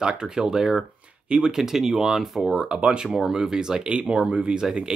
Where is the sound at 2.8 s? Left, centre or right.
Right.